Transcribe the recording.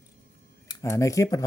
ในคลิป